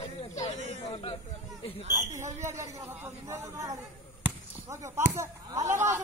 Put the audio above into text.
Heavy അടി അടിക്കണം. Okay, pass, നല്ല പാസ്.